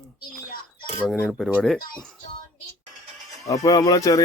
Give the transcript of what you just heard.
അപ്പോൾ അങ്ങനെയാണ് പരിപാടി. അപ്പോൾ നമ്മളെ ചെറിയ